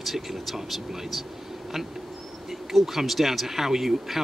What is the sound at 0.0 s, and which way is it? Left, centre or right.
Speech, centre.